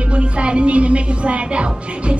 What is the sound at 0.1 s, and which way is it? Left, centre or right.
A woman's voice, right.